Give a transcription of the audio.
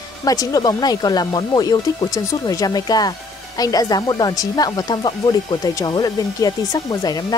mà chính đội bóng này còn là món mồi yêu thích của chân sút người Jamaica. Anh đã giáng một đòn chí mạng vào tham vọng vô địch của thầy trò huấn luyện viên Kiatisak mùa giải năm nay.